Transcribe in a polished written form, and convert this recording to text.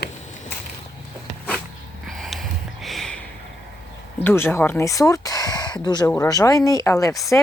Дуже гарний сорт, дуже урожайний, але все.